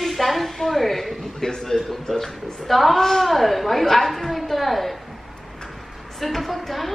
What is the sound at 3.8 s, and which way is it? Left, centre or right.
Speech, centre.